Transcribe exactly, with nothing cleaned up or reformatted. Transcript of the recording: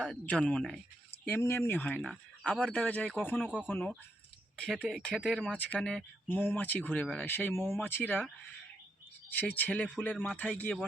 জন্ম নেয়, এমনি এমনি হয় না। আবার দেখা যায় কখনো কখনো খেতে ক্ষেতের মাঝখানে মৌমাছি ঘুরে বেড়ায়, সেই মৌমাছিরা সেই ছেলে ফুলের মাথায় গিয়ে।